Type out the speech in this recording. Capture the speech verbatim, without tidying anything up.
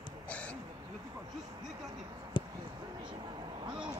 Il a dit quoi? Juste regarder. Alors.